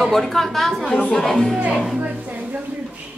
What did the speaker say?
머리카락 따서 연결해. 그거 있잖아요.